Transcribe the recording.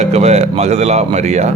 Magdala Maria.